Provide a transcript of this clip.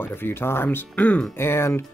Quite a few times, and